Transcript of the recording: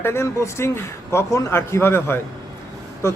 Battalion posting কখন আর কিভাবে হয়? তো